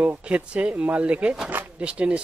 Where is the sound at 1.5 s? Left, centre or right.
Right.